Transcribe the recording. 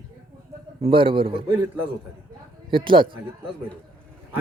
बरं बरं बरं बैल इथलाच होता ते. इथलाच. हा, इथलाच बैल होता.